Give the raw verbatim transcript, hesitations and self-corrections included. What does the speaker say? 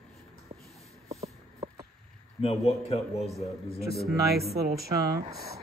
Now, what cut was that? Does Just nice little chunks.